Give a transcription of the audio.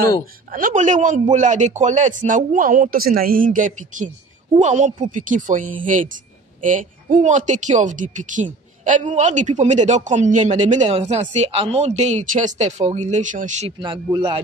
No. I no be only one gbola I dey collect. Na who I wan talk say na him get pikin, who I wan put pikin for him head, eh? Who wan take care of the pikin? All the people make dem don come near me and dem make dem understand say I no dey interested for relationship. Na gbola.